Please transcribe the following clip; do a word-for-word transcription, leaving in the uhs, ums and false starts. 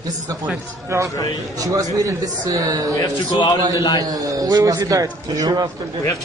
This is the bullet. She was wearing this. Uh, We have to go out in the light. Uh, We will she died. We have to.